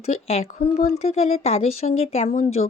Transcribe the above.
তো এখন বলতে গেলে তাদের সঙ্গে তেমন যোগ।